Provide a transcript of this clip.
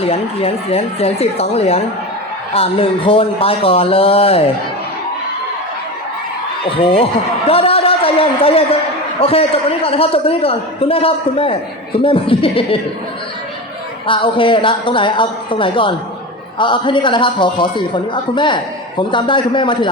เหรียญ 10 สองเหรียญ หนึ่งคนไปก่อนเลย โอ้โห เดี๋ยว เดี๋ยว เดี๋ยว ใจเย็น ใจเย็น ใจเย็น โอเค จบตรงนี้ก่อนนะครับ จบตรงนี้ก่อน คุณแม่ครับ คุณแม่ คุณแม่มาที่ โอเคนะ ตรงไหน เอาตรงไหนก่อน เอาแค่นี้ก่อนนะครับ ขอสี่คนนี้ คุณแม่ ผมจำได้คุณแม่มาทีหลัง